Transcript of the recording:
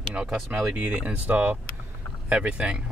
Custom LED, the install, everything.